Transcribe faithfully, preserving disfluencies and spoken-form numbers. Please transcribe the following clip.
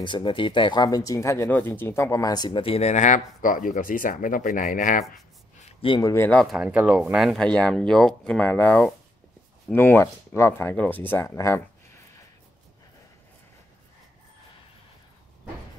สิบนาทีแต่ความเป็นจริงถ้าจะนวดจริงๆต้องประมาณสิบนาทีเลยนะครับเกาะอยู่กับศีรษะไม่ต้องไปไหนนะครับ ยิ่งบริเวณรอบฐานกะโหลกนั้นพยายามยกขึ้นมาแล้ว นวดรอบฐานกะโหลกศีรษะนะครับ